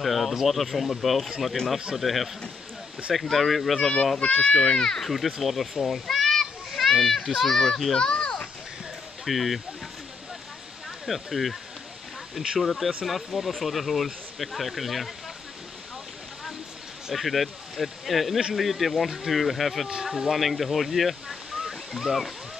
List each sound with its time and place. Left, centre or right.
0.0 s speech: centre
4.3 s a child's voice: left
4.6 s speech: centre
5.1 s a child's voice: centre
8.0 s a sound: left
9.2 s speech: centre
11.1 s speech: centre
17.1 s speech: centre
19.9 s speech: centre